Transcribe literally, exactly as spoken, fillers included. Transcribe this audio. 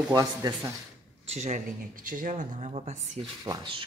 Eu gosto dessa tigelinha aqui. Tigela não, é uma bacia de plástico.